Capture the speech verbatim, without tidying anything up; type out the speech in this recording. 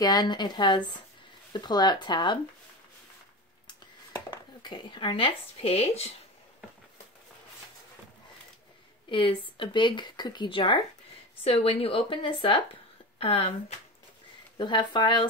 Again, it has the pull-out tab. Okay, our next page is a big cookie jar. So when you open this up, um, you'll have files.